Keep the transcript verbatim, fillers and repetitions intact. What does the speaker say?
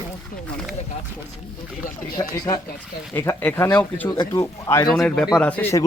এখা- এখা- এখানেও কিছু একটু আয়রনের ব্যাপার আছে, সেগুলো।